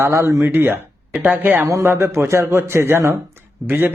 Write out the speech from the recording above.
দালাল মিডিয়া এটাকে এমনভাবে প্রচার করছে যেন বিজেপি।